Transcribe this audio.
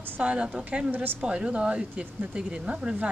Sa jeg at ok, men dere sparer jo da utgiftene til grinda, for det.